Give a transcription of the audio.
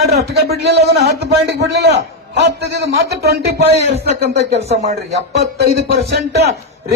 ಅಷ್ಟಕ್ಕೆ ಬಿಡ್ಲಿಲ್ಲ, ಅದನ್ನ 10 ಪಾಯಿಂಟ್ ಬಿಡ್ಲಿಲ್ಲ. 10 ಮತ್ತೆ 25 ಏರ್ಸ್ತಕ್ಕಂತ ಕೆಲಸ ಮಾಡ್ರಿ. 75%.